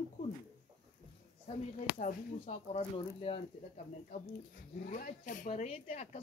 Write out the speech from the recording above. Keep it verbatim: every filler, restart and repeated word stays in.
Kun samii keessaa bu'uusaa qorannoon illee waan itti dhaqqabne hin qabu, gurraacha bareeda.